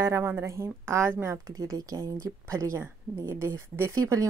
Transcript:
रहमान रहीम। आज मैं आपके लिए लेके आई हूँ जी फलियाँ। ये देसी फलियों।